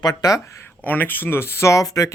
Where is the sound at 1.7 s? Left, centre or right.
Left.